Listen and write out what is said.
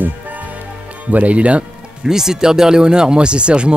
Voilà, il est là. Lui, c'est Herbert Léonard, moi, c'est Serge.